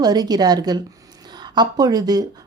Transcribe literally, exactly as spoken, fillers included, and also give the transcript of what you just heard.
வருகிறார்கள். அப்பொழுது.